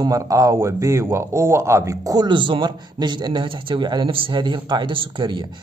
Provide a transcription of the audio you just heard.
A و B و O و AB، كل الزمر نجد أنها تحتوي على نفس هذه القاعدة السكرية.